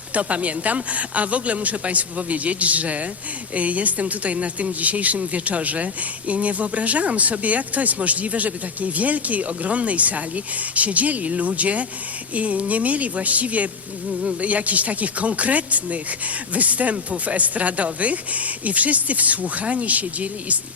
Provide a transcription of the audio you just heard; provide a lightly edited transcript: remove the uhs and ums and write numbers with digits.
To pamiętam, a w ogóle muszę Państwu powiedzieć, że jestem tutaj na tym dzisiejszym wieczorze i nie wyobrażałam sobie, jak to jest możliwe, żeby w takiej wielkiej, ogromnej sali siedzieli ludzie i nie mieli właściwie jakichś takich konkretnych występów estradowych i wszyscy wsłuchani siedzieli i